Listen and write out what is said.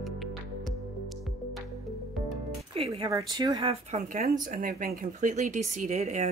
Okay, we have our two half pumpkins and they've been completely deseeded and